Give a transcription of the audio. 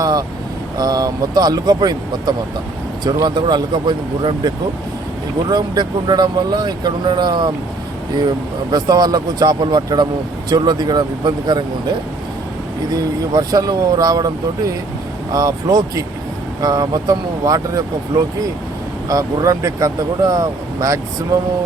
మొత్తం అల్లుకపోయింది. మొత్తం అంతా చెరువు అంతా కూడా అల్లుకపోయింది గుర్రం డెక్కు. ఈ గుర్రం డెక్కు ఉండడం వల్ల ఇక్కడ ఉన్న ఈ బెస్త వాళ్లకు చేపలు పట్టడము, చెరువులో దిగడం ఇబ్బందికరంగా ఉండే. ఇది ఈ వర్షాలు రావడంతో ఆ ఫ్లోకి మొత్తం వాటర్ యొక్క ఫ్లోకి గుర్రం డెక్ అంతా కూడా మ్యాక్సిమము.